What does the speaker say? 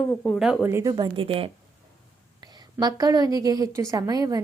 ಕೂಡ ಒಲಿದು ಬಂದಿದೆ. ಮಕ್ಕಳೊಂದಿಗೆ ಹೆಚ್ಚು ಸಮಯವನ್ನು.